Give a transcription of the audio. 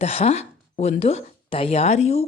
ಒಂದು ತಯಾರಿಯೂ.